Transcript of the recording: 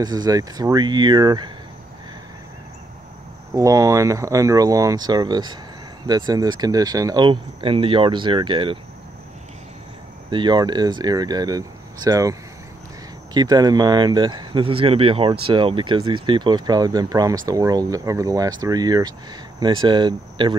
This is a 3-year lawn under a lawn service that's in this condition. Oh, and the yard is irrigated. The yard is irrigated. So keep that in mind that this is going to be a hard sell because these people have probably been promised the world over the last 3 years. And they said every